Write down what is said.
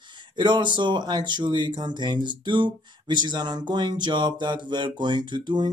It also actually contains do, which is an ongoing job that we're going to do in